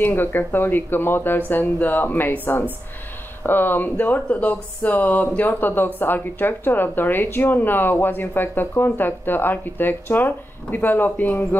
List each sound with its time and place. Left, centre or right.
0.0 s speech: left